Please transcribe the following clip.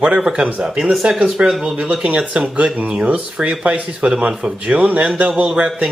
Whatever comes up. In the second spread, we'll be looking at some good news for you Pisces for the month of June, and we'll wrap things